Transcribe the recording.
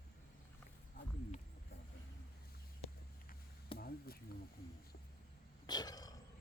아들이 마늘도 심어놓고 뭐.